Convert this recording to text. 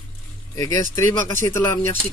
Ya guys, terima kasih telah menyaksikan.